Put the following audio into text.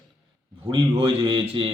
ভুড়ি ভোজ হয়েছে।